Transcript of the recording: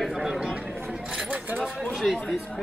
Кожа здесь.